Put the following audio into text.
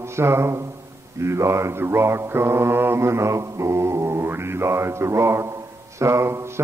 Shout, Elijah Rock coming up, Lord. Elijah Rock, shout, shout.